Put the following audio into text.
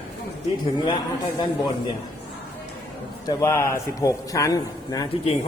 ที่ถึงแล้วด้านบนเนี่ย แต่ว่า 16 ชั้นนะที่จริง